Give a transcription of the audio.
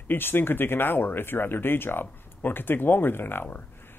Each thing could take an hour if you're at your day job, or it could take longer than an hour.